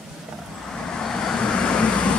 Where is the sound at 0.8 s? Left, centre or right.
Centre.